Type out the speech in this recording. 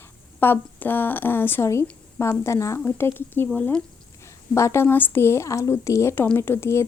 পাবদা, সরি পাবদা না, ওইটাকে কি বলে, বাটা মাছ দিয়ে, আলু দিয়ে, টমেটো দিয়ে।